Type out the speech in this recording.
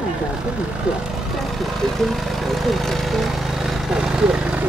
站的旅客抓紧时间排队上车，感谢。